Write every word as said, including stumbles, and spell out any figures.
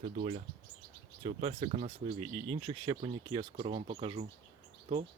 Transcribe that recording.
Доля цього персика на сливі і інших щеплень, які я скоро вам покажу, то.